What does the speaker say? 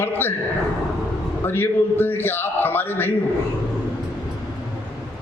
मरते हैं और ये बोलते हैं कि आप हमारे नहीं हो।